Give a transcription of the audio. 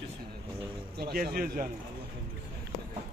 Geziyoruz yani.